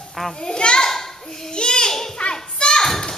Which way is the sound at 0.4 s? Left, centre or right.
Left.